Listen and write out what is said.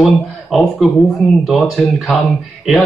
Aufgerufen. Dorthin kam er.